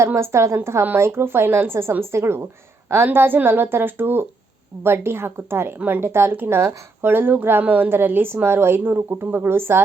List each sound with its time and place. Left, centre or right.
0.2 s speech: right
2.9 s a woman's voice: right
9.0 s a woman's voice: right